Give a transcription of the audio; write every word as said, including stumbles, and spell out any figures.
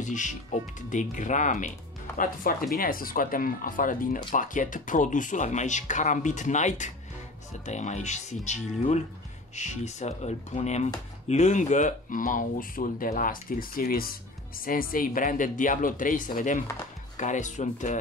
Și opt de grame. Arată foarte bine, hai să scoatem afară din pachet produsul. Avem aici Karambit Night. Să tăiem aici sigiliul și să îl punem lângă mouse-ul de la SteelSeries Sensei Branded Diablo trei, să vedem care sunt.